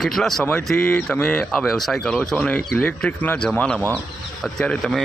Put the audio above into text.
કેટલા સમયથી તમે આ વ્યવસાય કરો છો અને ઇલેક્ટ્રિકના જમાનામાં અત્યારે તમે?